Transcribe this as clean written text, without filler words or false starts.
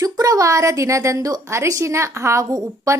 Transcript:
ಶುಕ್ರವಾರ ದಿನದಂದು ಅರಿಶಿನ ಹಾಗೂ ಉಪ್ಪನ್ನು.